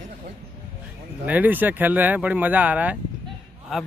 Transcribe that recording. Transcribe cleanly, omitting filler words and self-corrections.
Ladies से खेल रहे हैं, बड़ी मज़ा आ रहा है। आप।